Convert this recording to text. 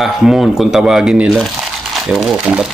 Half moon kung tawagin nila. Ewan ko kung ba't.